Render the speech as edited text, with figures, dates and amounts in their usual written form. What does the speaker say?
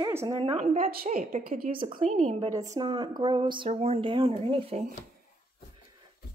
And they're not in bad shape. It could use a cleaning, but it's not gross or worn down or anything.